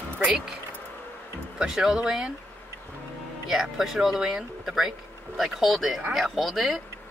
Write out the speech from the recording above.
Brake. Push it all the way in. Yeah, push it all the way in. The brake. Like hold it. Yeah, hold it.